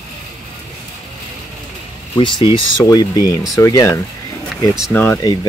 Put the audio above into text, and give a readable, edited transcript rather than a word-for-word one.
We see soybeans. So again, it's not a